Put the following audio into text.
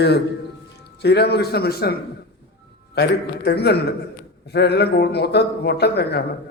Sri Ramakrishna mission തെങ്ങുണ്ട്, പക്ഷേ എല്ലാം മൊത്തം മൊട്ട തെങ്ങാണ്.